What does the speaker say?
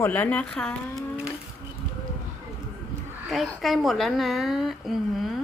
มดแล้วนะคะ ใกล้ใกล้หมดแล้วนะ